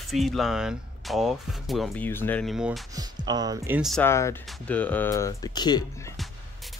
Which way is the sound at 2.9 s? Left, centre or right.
Centre.